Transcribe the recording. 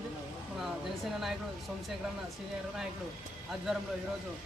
మన జనసేన నాయకుడు సోమశేఖర్ అన్న సీనియర్ నాయకుడు ఆధ్వర్యంలో ఈరోజు.